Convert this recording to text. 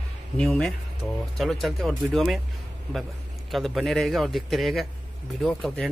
New में। तो चलो चलते और वीडियो में कल बने रहेगा और देखते रहेगा वीडियो कल।